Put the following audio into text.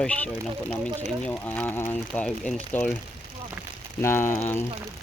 Share lang po namin sa inyo ang pag-install ng